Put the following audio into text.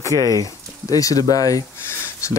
Oké, deze erbij.